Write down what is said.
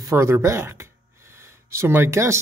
further back. So my guess